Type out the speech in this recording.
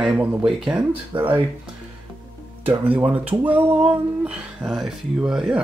Game on the weekend that I don't really want to dwell on. If you, yeah.